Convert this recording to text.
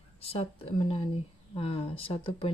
Satu mana ni? 1.